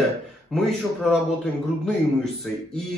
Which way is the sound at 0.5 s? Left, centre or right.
Centre.